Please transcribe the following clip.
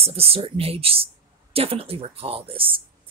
Of a certain age definitely recall this.